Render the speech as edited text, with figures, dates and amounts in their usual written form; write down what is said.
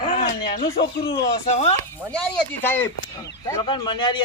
નાનું છોકરું હશે હો. મન્યારી હતી સાહેબ. છોકરા મન્યારી.